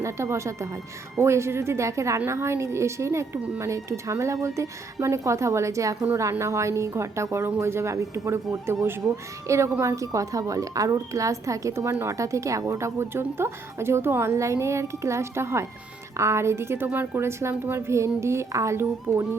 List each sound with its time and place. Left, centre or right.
0.0 s a woman's voice: right